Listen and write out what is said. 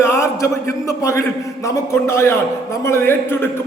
ആർജവം ഇന്ന് പകലിൽ നമുക്കുണ്ടായാൽ നമ്മളെ ഏറ്റെടുക്കും.